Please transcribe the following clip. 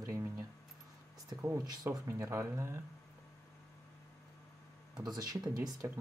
Времени. Стекло у часов минеральное. Водозащита 10 от.